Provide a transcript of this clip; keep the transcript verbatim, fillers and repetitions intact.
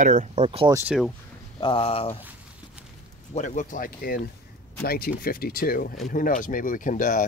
Or, or close to uh, what it looked like in nineteen fifty-two. And who knows, maybe we can uh,